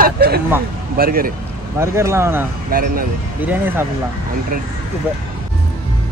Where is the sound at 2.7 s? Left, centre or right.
Right.